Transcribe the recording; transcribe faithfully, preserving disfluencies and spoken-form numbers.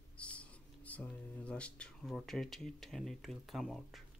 So you just rotate it and it will come out.